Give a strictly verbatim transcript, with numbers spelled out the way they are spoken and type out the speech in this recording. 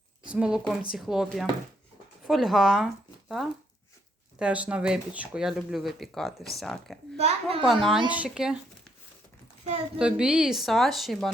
З молоком ці хлоп'я. Фольга, та? Теж на випічку. Я люблю випікати всяке. Ну, бананчики. Тобі і Саші.